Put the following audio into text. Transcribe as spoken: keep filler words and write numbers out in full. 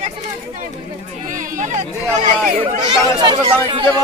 জামাই খুঁজে।